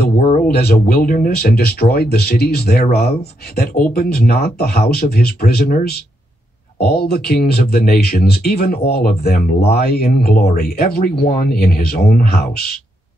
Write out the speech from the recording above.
The world as a wilderness, and destroyed the cities thereof, that opened not the house of his prisoners? All the kings of the nations, even all of them, lie in glory, every one in his own house.